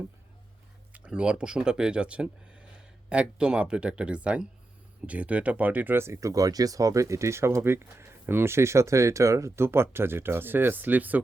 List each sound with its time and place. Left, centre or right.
0.9 s speech: centre